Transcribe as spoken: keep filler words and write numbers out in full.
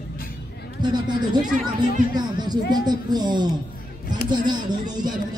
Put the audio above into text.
Thay mặt ban tổ chức xin cảm ơn tình cảm và sự quan tâm của khán giả nhà đối với giải bóng đá.